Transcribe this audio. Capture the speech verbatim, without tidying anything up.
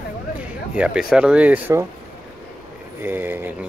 Y a pesar de eso, eh,